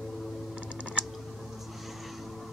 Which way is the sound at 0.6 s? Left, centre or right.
Right.